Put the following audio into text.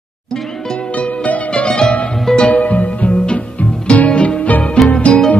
(no speech)